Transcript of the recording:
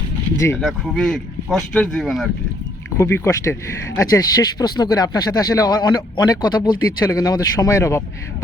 জি। এটা খুবই কষ্টের জীবন আর কি। খুবই কষ্টের। আচ্ছা, শেষ প্রশ্ন করে আপনার সাথে আসলে অনেক অনেক কথা বলতে ইচ্ছে হলো, কিন্তু আমাদের সময়ের অভাব।